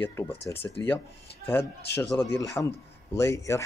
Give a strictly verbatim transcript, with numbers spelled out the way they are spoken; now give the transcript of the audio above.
الطوبه تهرست ليا. فهاد الشجرة ديال الحمض الله يرحم.